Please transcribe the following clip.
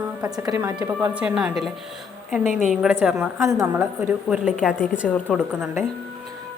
പച്ചക്കറി മാറ്റിയപ്പോൾ കുറച്ച് എണ്ണ കണ്ടില്ലേ, എണ്ണയും നെയ്യും കൂടെ ചേർന്ന് അത് നമ്മൾ ഒരു ഉരുളിക്കകത്തേക്ക് ചേർത്ത് കൊടുക്കുന്നുണ്ട്.